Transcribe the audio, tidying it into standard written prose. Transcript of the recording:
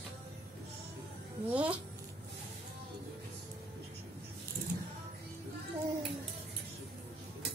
Nih.